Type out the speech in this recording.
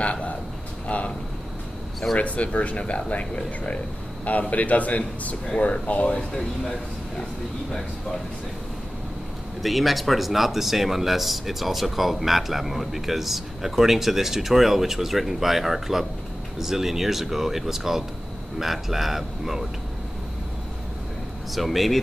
MATLAB, or it's the version of that language, right? But it doesn't support all. So is the Emacs part the same? The Emacs part is not the same unless it's also called MATLAB mode, because according to this tutorial, which was written by our club a zillion years ago, it was called MATLAB mode. So maybe